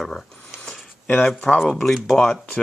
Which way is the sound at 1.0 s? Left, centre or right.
Centre.